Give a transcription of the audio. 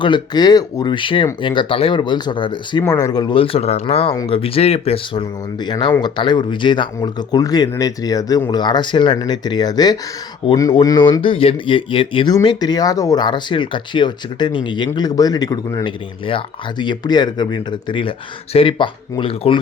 உங்களுக்கு ஒரு விஷயம், எங்கள் தலைவர் பதில் சொல்கிறாரு, சீமான் அவர்கள் பதில் சொல்கிறாருன்னா உங்கள் விஜயை பேச சொல்லுங்கள் வந்து. ஏன்னா உங்கள் தலைவர் விஜய் தான். உங்களுக்கு கொள்கை என்னன்னே தெரியாது, உங்களுக்கு அரசியல் என்னன்னே தெரியாது. ஒன்று வந்து எதுவுமே தெரியாத ஒரு அரசியல் கட்சியை வச்சுக்கிட்டு நீங்கள் எங்களுக்கு பதிலடி கொடுக்கணும்னு நினைக்கிறீங்க இல்லையா? அது எப்படியா இருக்குது அப்படின்றது தெரியல. சரிப்பா, உங்களுக்கு கொள்கை.